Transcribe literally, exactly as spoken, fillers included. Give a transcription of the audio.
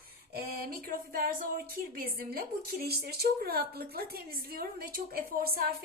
E, mikrofiber zor kir bezimle bu kireçleri çok rahatlıkla temizliyorum ve çok efor sarf